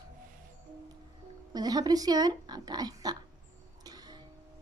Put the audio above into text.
Puedes apreciar, acá está.